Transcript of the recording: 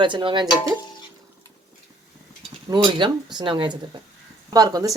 சின்ன வெங்காயம் சேர்த்து 100 கிராம் சின்ன வெங்காயம் சேர்த்துருப்பேன். சாம்பாருக்கு வந்து.